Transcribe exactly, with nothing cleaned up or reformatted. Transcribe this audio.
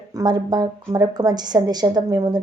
మరి మరొక మంచి సందేశంతో మీ ముందు.